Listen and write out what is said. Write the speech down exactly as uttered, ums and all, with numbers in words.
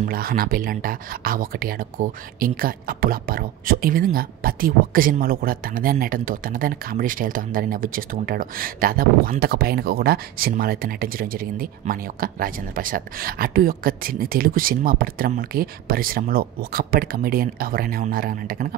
అహనా పెళ్ళంట, ఆ ఒకటి అడక్కు, ఇంకా అప్పుల అప్పారావు. సో ఈ విధంగా ప్రతి ఒక్క సినిమాలో కూడా తనదైన నటనతో, తనదైన కామెడీ స్టైల్తో అందరినీ నవ్వించేస్తూ ఉంటాడు. దాదాపు వందకు పైన కూడా సినిమాలు అయితే నటించడం జరిగింది మన యొక్క రాజేంద్ర ప్రసాద్. అటు యొక్క తెలుగు సినిమా పరిశ్రమలకి పరిశ్రమలో ఒకప్పటి కమెడియన్ ఎవరైనా ఉన్నారా అని అంటే కనుక.